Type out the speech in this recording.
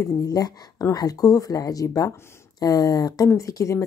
الله نروح الكهوف العجيبة. قيمة كي.